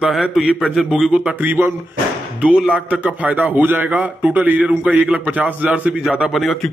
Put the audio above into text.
है तो ये पेंशन भोगी को तकरीबन 2 लाख तक का फायदा हो जाएगा। टोटल एरियर उनका 1,50,000 से भी ज्यादा बनेगा।